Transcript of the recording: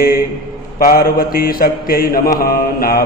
पार्वती शक्त्यै नमः।